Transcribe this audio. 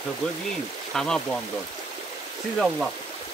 Tı bıbin çəmə bandon. Siz Allah.